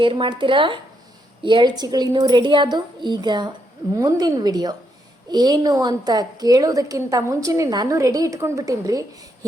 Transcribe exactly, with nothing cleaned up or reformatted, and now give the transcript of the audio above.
Share ಮಾಡ್ತೀರಾ? ಎಳ್ ಚಿಗಳಿನೂ ready ಆದು. ಈಗ ಮುಂದಿನ ವಿಡಿಯೋ ಏನು ಅಂತ ಕೇಳೋದಕ್ಕಿಂತ ಮುಂಚೆನೇ ನಾನು ರೆಡಿ ಇಟ್ಕೊಂಡ್ಬಿಟ್ಟೀನಿ ರೀ.